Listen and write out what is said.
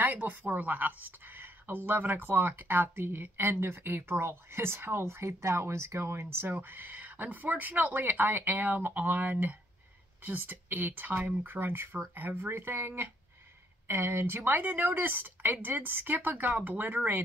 Night before last, 11 o'clock at the end of April is how late that was going. So unfortunately, I am on just a time crunch for everything. And you might have noticed I did skip a Gobliterate